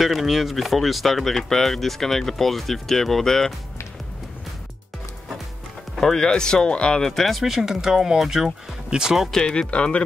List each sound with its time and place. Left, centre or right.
0.0 s speech: centre
5.9 s speech: centre
9.3 s speech: centre